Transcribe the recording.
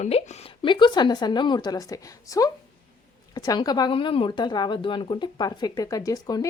మీకు సన్న సన్న ముడతలు వస్తాయి. సో చంక భాగంలో ముడతలు రావద్దు అనుకుంటే పర్ఫెక్ట్గా కట్ చేసుకోండి.